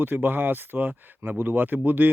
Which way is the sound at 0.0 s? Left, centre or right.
Right.